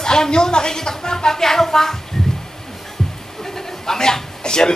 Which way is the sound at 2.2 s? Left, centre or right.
Centre.